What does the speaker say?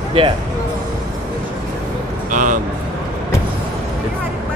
Yeah. It's